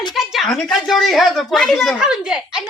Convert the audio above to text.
কাজ্জা। আমি কাজ জড়ি হ্যাঁ তো মাটি লয়ে খাউন যে।